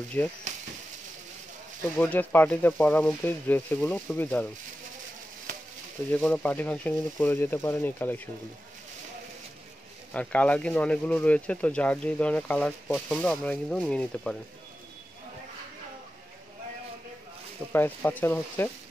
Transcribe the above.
Gorgeous. তো gorgeous পার্টিতে পরার মধ্যে ড্রেস এগুলো খুবই দারুণ। তো যে কোনো পার্টি ফাংশন কিন্তু করে যেতে পারেন এই কালেকশনগুলো। আর কালার কিন্তু অনেকগুলো রয়েছে, তো যার যেই ধরনের কালার পছন্দ আপনারা কিন্তু নিয়ে নিতে পারেন। তো প্রাইস পাচ্ছেন হচ্ছে